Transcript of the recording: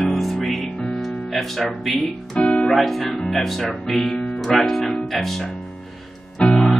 2, 3, F sharp B, right hand F sharp B, right hand F sharp. 1,